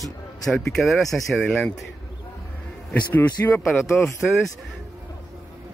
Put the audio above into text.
Salpicaderas hacia adelante. Exclusiva para todos ustedes.